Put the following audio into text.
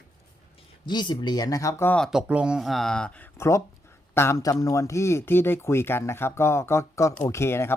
20 เหรียญนะครับ ก็ตกลง ครบตามจำนวนที่ได้คุยกันนะครับ ก็โอเคนะครับ